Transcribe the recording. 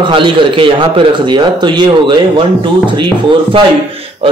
खाली करके यहाँ पे रख दिया तो ये हो गए 1 2 3 4 5। और।